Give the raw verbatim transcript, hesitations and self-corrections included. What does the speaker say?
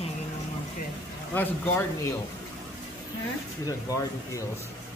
Oh, that's a garden eel. Huh? These are garden eels.